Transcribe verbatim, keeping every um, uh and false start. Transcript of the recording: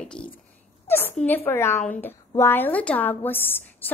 Just sniff around. While the dog was